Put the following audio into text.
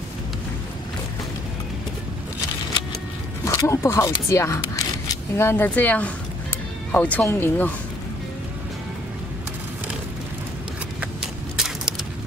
不好夹，你看它这样，好聪明哦。